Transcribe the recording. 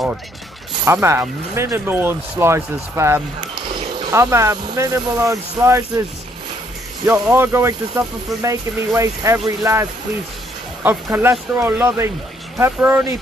God. I'm at a minimal on slices, fam. I'm at a minimal on slices. You're all going to suffer for making me waste every last piece of cholesterol-loving pepperoni.